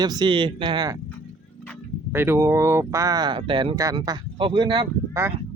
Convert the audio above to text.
FC นะฮะ ไปดูป้าแตนกันปะพ่อพื้นครับไป